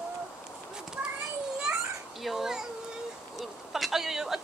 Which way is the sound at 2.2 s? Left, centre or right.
Centre.